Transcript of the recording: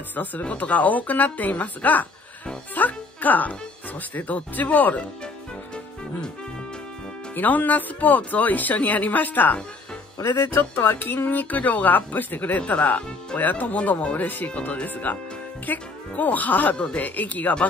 ちとすることが多くなっていますが、サッカー、そしてドッジボール、いろんなスポーツを一緒にやりました。これでちょっとは筋肉量がアップしてくれたら親ともども嬉しいことですが、結構ハードで息がバ